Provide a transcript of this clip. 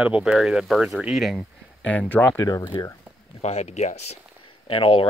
Edible berry that birds are eating and dropped it over here, if I had to guess, and all